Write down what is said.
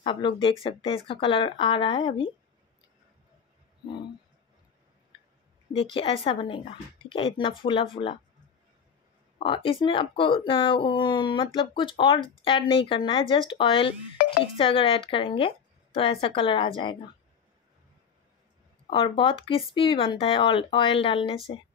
आप लोग देख सकते हैं इसका कलर आ रहा है अभी। देखिए ऐसा बनेगा, ठीक है, इतना फूला फूला। और इसमें आपको मतलब कुछ और ऐड नहीं करना है, जस्ट ऑयल ठीक से अगर ऐड करेंगे तो ऐसा कलर आ जाएगा। और बहुत क्रिस्पी भी बनता है ऑयल डालने से।